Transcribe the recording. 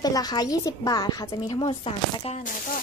เป็นราคา 20 บาทค่ะ จะมีทั้งหมด 3 ตะกร้านะก็